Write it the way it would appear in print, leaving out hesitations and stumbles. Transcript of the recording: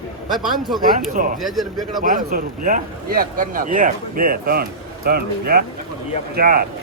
ભાઈ, 500 કહી 500. દો. જે જે બેકડા. 500 રૂપિયા. એક કરી નાખો. એક, બે, ત્રણ, 3 રૂપિયા, ચાર.